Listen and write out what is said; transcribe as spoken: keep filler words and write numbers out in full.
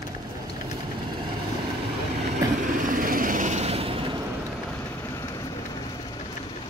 (no speech)